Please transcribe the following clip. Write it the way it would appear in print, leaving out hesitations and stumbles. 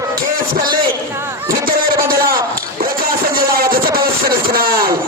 కేఎస్పల్లి, గిద్దలూరు మండలం, ప్రకాశం జిల్లా జత ప్రదర్శనిస్తున్నాయి.